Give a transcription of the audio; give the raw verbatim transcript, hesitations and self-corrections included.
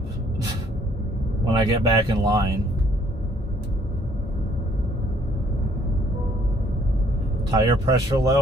When I get back in line. Tire pressure low.